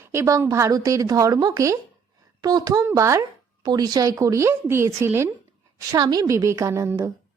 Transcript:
এবং ভারতের ধর্মকে প্রথমবার পরিচয় করিয়ে দিয়েছিলেন স্বামী বিবেকানন্দ।